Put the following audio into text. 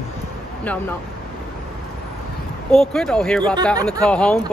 No, I'm not. Awkward, I'll hear about that on the car home.